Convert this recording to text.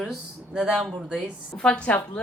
Neden buradayız? Ufak çaplı.